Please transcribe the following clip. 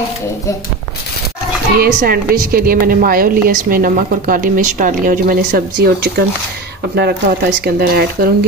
ये सैंडविच के लिए मैंने मायो लिया, इसमें नमक और काली मिर्च डाली है और जो मैंने सब्ज़ी और चिकन अपना रखा हुआ था इसके अंदर ऐड करूँगी।